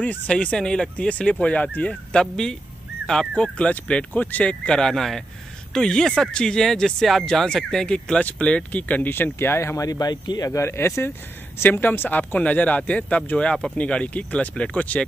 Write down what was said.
सही से नहीं लगती है, स्लिप हो जाती है, तब भी आपको क्लच प्लेट को चेक कराना है। तो ये सब चीज़ें हैं जिससे आप जान सकते हैं कि क्लच प्लेट की कंडीशन क्या है हमारी बाइक की। अगर ऐसे सिम्टम्स आपको नज़र आते हैं तब जो है आप अपनी गाड़ी की क्लच प्लेट को चेक।